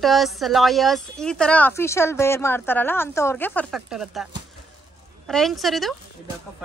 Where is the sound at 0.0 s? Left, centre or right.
Centre.